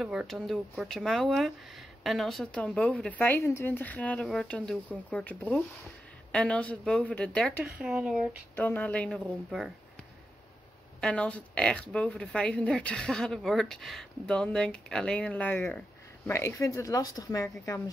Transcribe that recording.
Wordt, dan doe ik korte mouwen. En als het dan boven de 25 graden wordt, dan doe ik een korte broek. En als het boven de 30 graden wordt, dan alleen een romper. En als het echt boven de 35 graden wordt, dan denk ik alleen een luier. Maar ik vind het lastig, merk ik aan mezelf.